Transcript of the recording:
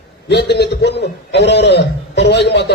ಎದ್ದು ನಿಂತ್ಕೊಂಡು ಅವರವರ ಪರವಾಗಿ ಮಾತಾಡ.